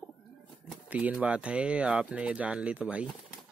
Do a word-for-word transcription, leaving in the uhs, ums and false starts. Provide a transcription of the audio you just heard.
तीन बात है, आपने ये जान ली तो भाई।